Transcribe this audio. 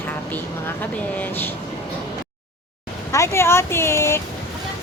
Happy, mga kabesh. Hi, Kuya Otik!